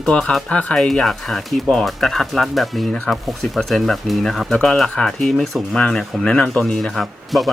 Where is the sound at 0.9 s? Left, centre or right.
Centre.